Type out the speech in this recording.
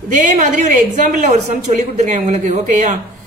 இதே மாதிரி ஒரு எக்ஸாம்பிள்ல ஒரு சம் சொல்லி கொடுத்துருக்கேன் உங்களுக்கு, ஓகேயா?